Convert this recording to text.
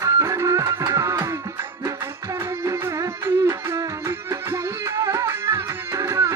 মিনতি করি, যাইও না।